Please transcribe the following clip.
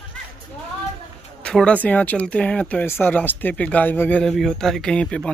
थोड़ा सा यहाँ चलते हैं तो ऐसा रास्ते पे गाय वगैरह भी होता है कहीं पे।